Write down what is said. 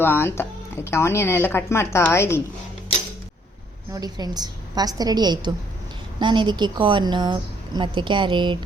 ಅಂತ ಅದಕ್ಕೆ ಆನಿಯನ್ ಎಲ್ಲ ಕಟ್ ಮಾಡ್ತಾ ಇದ್ದೀನಿ. ನೋಡಿ friends, pasta ready ಆಯಿತು. ನಾನು ಇದಕ್ಕೆ ಕಾರ್ನ್ ಮತ್ತು ಕ್ಯಾರೆಟ್.